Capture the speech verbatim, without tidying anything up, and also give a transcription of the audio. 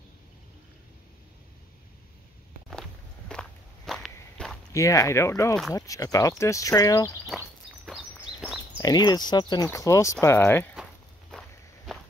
Yeah, I don't know much about this trail. I needed something close by.